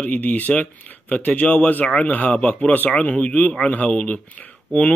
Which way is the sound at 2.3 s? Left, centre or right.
Left.